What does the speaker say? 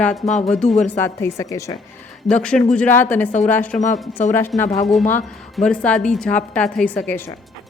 ગુજરાતમાં વધુ વરસાદ થઈ શકે છે. દક્ષિણ ગુજરાત અને સૌરાષ્ટ્રના ભાગોમાં વરસાદી ઝાપટા થઈ શકે છે.